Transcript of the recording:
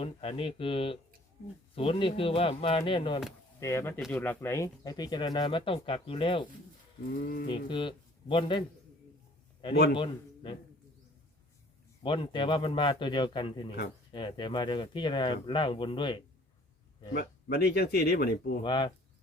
อันนี้คือ ศูนย์นี่คือว่ามาแน่นอน แต่มันจะอยู่หลักไหน ให้พิจารณามันต้องกลับอยู่แล้ว นี่คือบนเด่น อันนี้บนนะ บนแต่ว่ามันมาตัวเดียวกันทีนี้ ครับ แต่มาเดียวกันพิจารณาล่างบนด้วย บัดนี้จังซี่นี่บัดนี้ปู่ ว่า